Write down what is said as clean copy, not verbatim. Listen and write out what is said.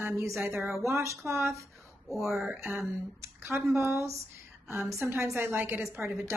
Use either a washcloth or cotton balls. Sometimes I like it as part of a